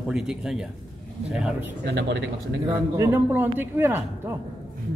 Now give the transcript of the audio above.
Politik saja. Saya harus Dendam politik maksudnya gimana? Dendam politik Wiranto.